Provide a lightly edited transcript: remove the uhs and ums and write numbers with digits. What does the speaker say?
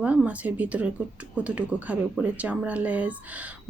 মাছের ভিতরে কতটুকু খাবে, উপরে চামড়া, লেজ।